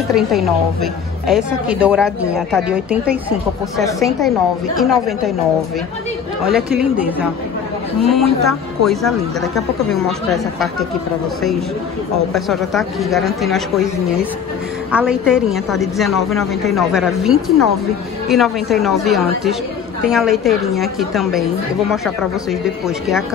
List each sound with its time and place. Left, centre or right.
0.1 s speech: centre
6.4 s speech: centre
12.3 s speech: centre
14.9 s speech: centre